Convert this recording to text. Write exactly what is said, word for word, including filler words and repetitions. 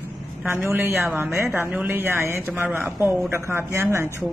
ဒါမျိုးလေးရပါမယ်။ဒါမျိုးလေးရရင်ကျမတို့ကအပေါ်ကိုတစ်ခါပြန်လှန်ချိုး။